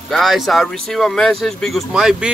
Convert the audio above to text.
Guys, I received a message because my